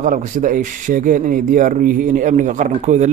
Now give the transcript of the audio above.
Qalabka sida ay sheegeen inay diyaar u yihiin inay amniga qarankooda.